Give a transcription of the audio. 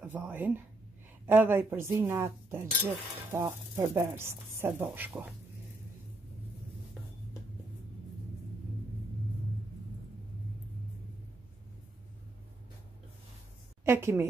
Vajin, edhe i përzina të gjithë këta përbërës së bashku. E kemi.